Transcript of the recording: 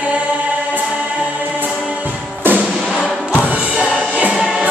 And once again.